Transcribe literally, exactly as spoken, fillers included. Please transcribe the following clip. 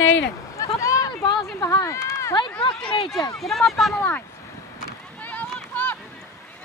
Aiden. Couple of balls in behind. Play Brooke and A J. Get them up on the line.